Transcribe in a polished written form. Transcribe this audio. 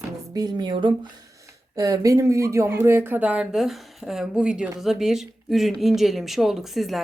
Bilmiyorum. Benim videom buraya kadardı. Bu videoda da bir ürün incelemiş olduk sizler.